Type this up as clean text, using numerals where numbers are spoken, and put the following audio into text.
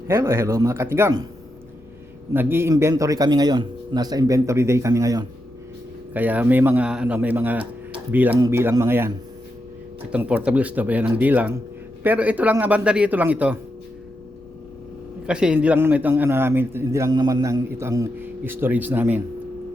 Hello, hello mga katigang. Nag-i-inventory kami ngayon. Nasa inventory day kami ngayon. Kaya may mga bilang-bilang mga yan. Itong portable stove, ayan ang bilang. Pero ito lang, banda rito lang ito. Kasi hindi lang naman ito ang ano namin, hindi lang naman ito ang storage namin.